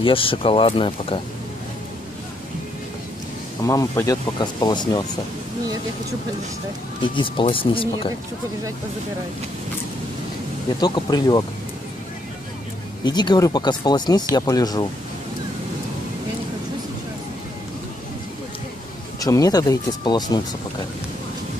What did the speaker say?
Ешь шоколадное пока. А мама пойдет пока сполоснется. Нет, я хочу полежать. Иди сполоснись пока. Нет, я хочу полежать, позагорать. Я только прилег. Иди, говорю, пока сполоснись, я полежу. Я не хочу сейчас. Че, мне тогда идти сполоснуться пока?